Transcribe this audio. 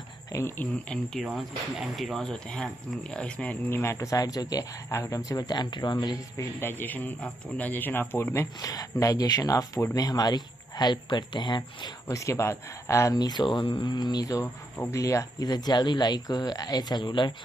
एंटीरॉन्स, इसमें एंटीरॉन्स होते हैं, इसमें नीमेटोसाइड जो कि एक्टोडर्म से बनते हैं, एंटीरॉन digestion of food में हमारी हेल्प करते हैं। उसके बाद mesoglea is a jelly like acellular।